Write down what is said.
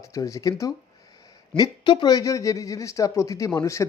চলেছে। কিন্তু নিত্য প্রয়োজনীয় যে জিনিসটা প্রতিটি মানুষের।